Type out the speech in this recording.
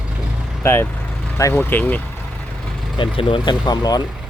ใต้หัวเก๋งนี่ แผ่นฉนวนกันความร้อน